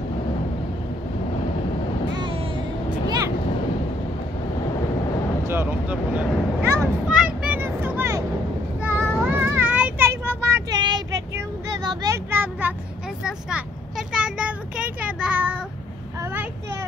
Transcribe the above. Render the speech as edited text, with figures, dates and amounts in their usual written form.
And yeah. Watch out, don't step on that. That was 5 minutes away. So, hi, thanks for watching. If you give a big thumbs up and subscribe. Hit that notification bell. All right there.